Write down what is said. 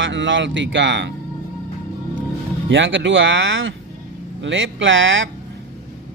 03. Yang kedua, lip klep.